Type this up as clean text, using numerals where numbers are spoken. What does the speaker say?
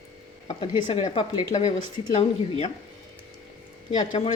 आपण हे सगळ्या पापलेटला व्यवस्थित लावून घेऊया. याच्यामुळे.